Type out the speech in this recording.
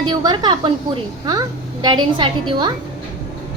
देऊ बरं का आपण पुरी. हां, डॅडींसाठी देऊ. हा.